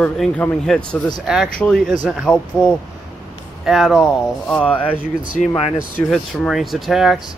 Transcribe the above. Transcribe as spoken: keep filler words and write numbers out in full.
Of incoming hits. So this actually isn't helpful at all. Uh, as you can see, minus two hits from ranged attacks.